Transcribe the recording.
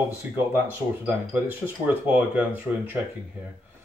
Obviously got that sorted out, but it's just worthwhile going through and checking here.